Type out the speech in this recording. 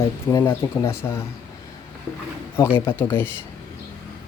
Tingnan natin kung nasa okay pa to guys.